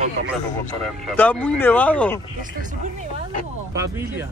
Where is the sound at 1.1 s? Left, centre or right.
Centre.